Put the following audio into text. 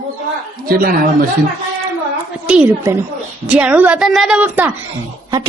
કેટલા આવે મશીન? 30 રૂપિયાનું. જેનું હતા ના દબાવતા.